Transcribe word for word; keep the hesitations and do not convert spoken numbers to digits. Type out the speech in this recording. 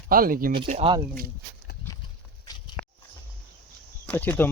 હાલની કિંમત છે, હાલની. પછી તો.